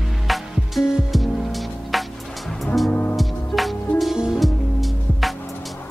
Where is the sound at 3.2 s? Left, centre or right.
Centre.